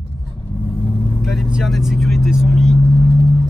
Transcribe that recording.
Donc là, les petits harnais de sécurité sont mis.